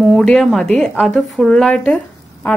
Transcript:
മൂടിയാൽ മതി. അത് ഫുള്ളായിട്ട്.